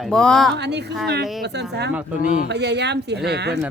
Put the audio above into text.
บ่ อ๋อ อันนี้คือมักว่าซั่นซะ มักตัวนี้ พยายามสิหา เลขเพิ่นน่ะ